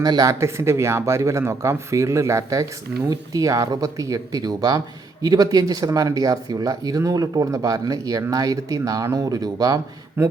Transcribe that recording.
ലാറ്റക്സിന്റെ വ്യാപാരി വില നോക്കാം. ഫീൽഡ് ലാറ്റക്സ് 168 രൂപ. 25% DRC ഉള്ള 200 ലിറ്റർ കൊള്ളുന്ന ബാരലിന് 8400 രൂപ.